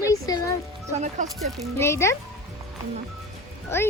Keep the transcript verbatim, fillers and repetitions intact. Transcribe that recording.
Sever. Sana kask yapayım. Neyden? Bundan. Ay.